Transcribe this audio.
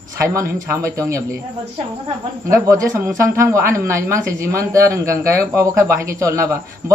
Saiman hin sambai tong ya bli. Hingke bo jesa mungsa thang bo ani mwnai mangse jimandar hingka hingke obo khai bahai khe cholna ba.